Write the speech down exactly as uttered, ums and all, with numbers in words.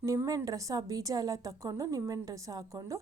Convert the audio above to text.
ನಿಂಬೆಹಣ್ಣು ರಸ, ಬೀಜ ಎಲ್ಲ ತಕ್ಕೊಂಡು ನಿಂಬೆಹಣ್ಣು ರಸ ಹಾಕ್ಕೊಂಡು.